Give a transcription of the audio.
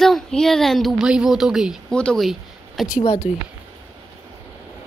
ये रहने दूँ भाई, वो तो गई, वो तो गई, अच्छी बात हुई।